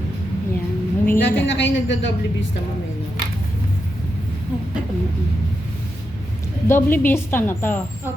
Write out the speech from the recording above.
Ayan, humingi na. Dati na kayo nagda-doble vista, ma'am, eh, no? Doble vista na to.